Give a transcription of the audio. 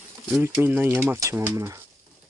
Ürkmeyin lan, yem atacağım amına.